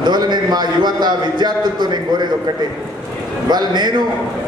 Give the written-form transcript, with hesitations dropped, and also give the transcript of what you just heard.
అందువల్ల నేను మా యువత విద్యార్థులతో నేను కోరేది ఒక్కటే, వాళ్ళు నేను.